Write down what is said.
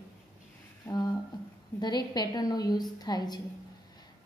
દરેક પેટર્નનો યુઝ થાય છે.